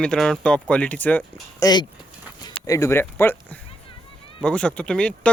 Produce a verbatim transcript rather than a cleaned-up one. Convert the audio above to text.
मित्रांनो, टॉप क्वालिटीचं. एक ए डुबऱ्या पळ. बघू शकतो तुम्ही.